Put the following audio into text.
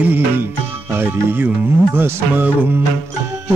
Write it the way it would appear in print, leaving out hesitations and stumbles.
അരിയും ഭസ്മവും.